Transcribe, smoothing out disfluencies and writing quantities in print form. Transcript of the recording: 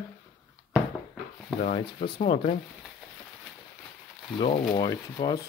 Давайте посмотрим. Давайте посмотрим.